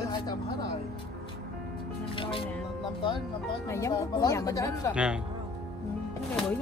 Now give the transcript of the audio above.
Hai trồng hết rồi. Năm tới. Này giống của nhà mình đó. À. Ừ, cái cây bưởi.